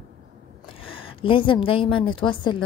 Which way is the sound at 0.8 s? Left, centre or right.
Left.